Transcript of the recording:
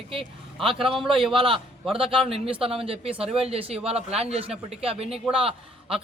ఆ క్రమంలో ఇవాళ వరద కాలువ నిర్మిస్తున్నామని చెప్పి సర్వేలు చేసి ఇవాళ ప్లాన్ చేసినప్పటికీ అవన్నీ కూడా.